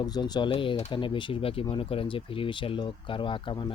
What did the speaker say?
লোকজন চলে। এখানে বেশিরভাগই মনে করেন যে ফ্রি ভিসার লোক, কারো আকামা।